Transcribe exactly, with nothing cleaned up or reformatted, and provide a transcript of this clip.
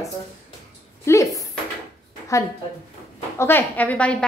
Leaf. Hân. Okay, everybody back.